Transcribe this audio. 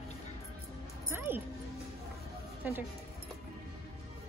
Hi. Center.